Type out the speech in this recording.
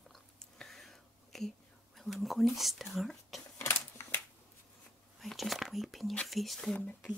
Okay, well, I'm going to start by just wiping your face down with these.